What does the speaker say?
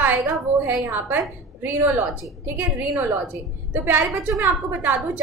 आएगा वो है यहाँ पर रीनोलॉजी, ठीक है, रीनोलॉजी। तो प्यारे बच्चों मैं आपको बता दूं,